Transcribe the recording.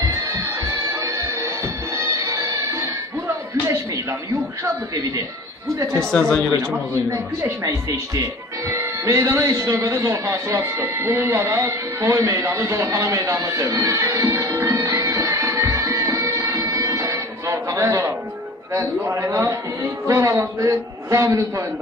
Bura güləş meydanı yox, şadlıq evidir. Bu dəfə Tezdən zəng elə kim o zəng yerinə eləməz. Güləşməyi seçdi. Meydana ilk növbədə zorxanaçılar çıxıb. Bununla da toy meydanı zorxana meydanına çevrilir. Zorxana zor alındı. Bəli, zorxana zor alındı Zaminin toyunda.